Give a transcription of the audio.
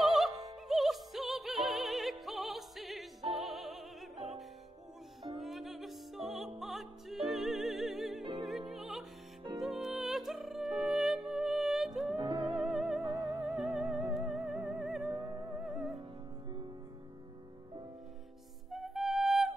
Vous savez qu'à ces heures où je ne me sens pas digne d'être aimée d'elle.